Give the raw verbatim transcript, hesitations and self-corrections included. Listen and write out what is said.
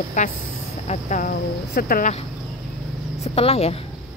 Bekas atau setelah setelah ya.